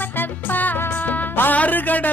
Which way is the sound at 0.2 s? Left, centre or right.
Left.